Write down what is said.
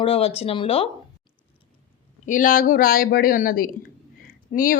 3వ వచనంలో ఇలాగు వ్రాయబడి ఉన్నది. నీ.